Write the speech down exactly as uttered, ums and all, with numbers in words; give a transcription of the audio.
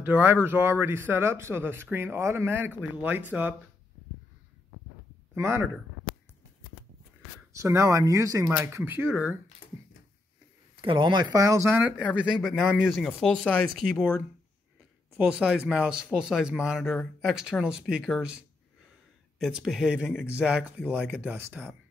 The driver's already set up, so the screen automatically lights up the monitor. So now I'm using my computer. It's got all my files on it, everything, but now I'm using a full-size keyboard, full-size mouse, full-size monitor, external speakers. It's behaving exactly like a desktop.